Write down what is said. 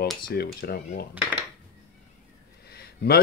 Bolts here, which I don't want. Most